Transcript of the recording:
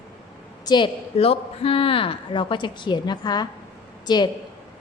7ลบ5เราก็จะเขียนนะคะ 7